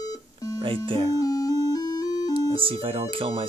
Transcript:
Right there. Let's see if I don't kill my.